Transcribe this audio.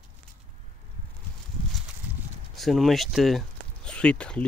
Se numește Sweet.